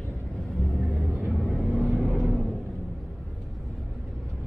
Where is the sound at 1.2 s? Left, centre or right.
Centre.